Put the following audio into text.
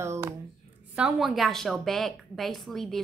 So someone got your back. Basically, this.